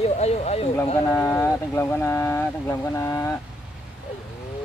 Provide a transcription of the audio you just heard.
Ayo, ayo, ayo. Tenggelamkan nak, tenggelamkan nak, tenggelamkan nak. Ayo.